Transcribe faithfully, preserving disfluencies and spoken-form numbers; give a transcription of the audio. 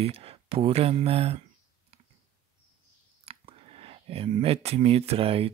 Pure me. E mettimi tra i.